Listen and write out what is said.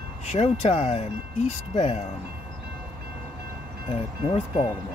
Showtime, eastbound at North Baltimore.